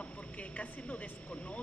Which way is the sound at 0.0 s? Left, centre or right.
Left.